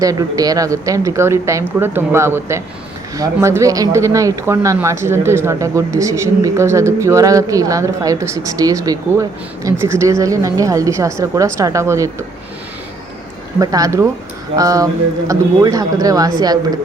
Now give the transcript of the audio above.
ಅದು ಟೇರ್ ಆಗುತ್ತೆ and recovery time ಕೂಡ ತುಂಬ ಆಗುತ್ತೆ. ಮದುವೆ 8 ದಿನ ಇಟ್ಕೊಂಡು ನಾನು ಮಾಡಿಸಿದಂತೂ is not a good decision, because ಅದು ಕ್ಯೂರ್ ಆಗೋಕ್ಕೆ ಇಲ್ಲಾಂದರೆ 5 to 6 days ಬೇಕು. ಆ್ಯಂಡ್ 6 ಡೇಸಲ್ಲಿ ನನಗೆ ಹಲ್ದಿ ಶಾಸ್ತ್ರ ಕೂಡ ಸ್ಟಾರ್ಟ್ ಆಗೋದಿತ್ತು. ಬಟ್ ಆದರೂ ಅದು ಗೋಲ್ಡ್ ಹಾಕಿದ್ರೆ ವಾಸಿ ಆಗಿಬಿಡುತ್ತೆ.